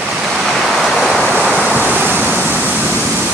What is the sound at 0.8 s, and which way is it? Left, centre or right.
Waves, centre.